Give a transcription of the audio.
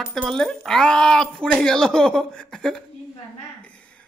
রাখতে পারলে। পুড়ে গেল।